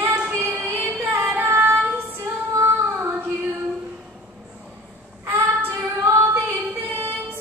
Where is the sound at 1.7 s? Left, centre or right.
Right.